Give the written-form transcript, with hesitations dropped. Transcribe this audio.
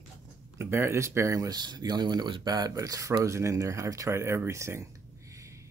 This bearing was the only one that was bad, but it's frozen in there. I've tried everything.